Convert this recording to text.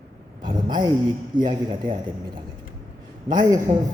바로 나의 이야기가 돼야 됩니다. 그죠? 나의